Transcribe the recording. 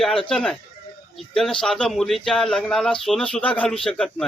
अडचण आहे की त्यानं साधं मुलीच्या लग्नाला सोनं सुद्धा घालू शकत नाही.